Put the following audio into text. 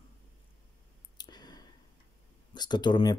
С которыми я